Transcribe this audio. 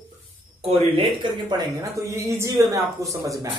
Correlate करके पढ़ेंगे ना तो ये इजी वे में आपको समझ में आएगा।